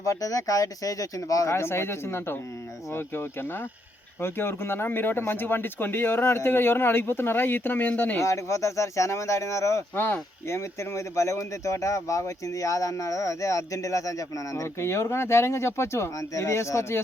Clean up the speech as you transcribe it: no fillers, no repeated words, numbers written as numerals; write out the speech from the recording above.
పట్టదే కాయ సైజ్ వచ్చింది బాగా. జంప్ కాయ సైజ్ వచ్చిందంటావు. అది సార్. ఓకే అన్న, ఓకే ఊరుకుందన్న. మీరు ఒకటి మంచిగా పండించుకోండి. ఎవరైనా అడిగితే, ఎవరైనా అడిగిపోతున్నారా ఈ విత్తనం ఏందని? అడిగిపోతారు సార్, చాలా మంది అడిగినారు. ఏమి విత్తనం ఇది, భలే ఉంది తోట, బాగా వచ్చింది యాద అన్నారు. అదే అర్జున్ డిలాస్ అని చెప్పినాను అందరికి. ఓకే, ఎవరికైనా ధైర్యంగా చెప్పొచ్చు. అంతేనా? ఇది వేసుకోవచ్చు.